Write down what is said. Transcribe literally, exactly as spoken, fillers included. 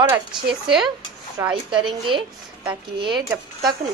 और अच्छे से फ्राई करेंगे ताकि ये जब तक।